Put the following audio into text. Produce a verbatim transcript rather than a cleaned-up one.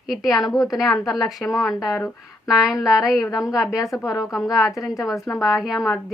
ఇట్టి అనుభూతినే అంతర్లక్ష్యము అంటారు. నాయనలారా, ఈ విధముగా అభ్యాసపూర్వకంగా ఆచరించవలసిన బాహ్య మధ్య.